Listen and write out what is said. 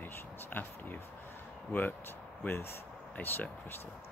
After you've worked with a certain crystal.